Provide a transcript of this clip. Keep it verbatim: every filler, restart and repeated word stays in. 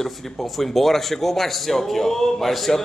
O Filipão foi embora, chegou o Marcel aqui, ó. Marcel.